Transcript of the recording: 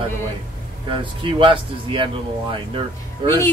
By the way, because Key West is the end of the line. There is.